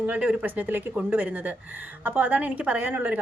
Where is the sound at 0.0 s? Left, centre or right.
Right.